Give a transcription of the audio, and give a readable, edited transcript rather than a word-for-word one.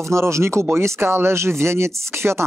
W narożniku boiska leży wieniec z kwiatami.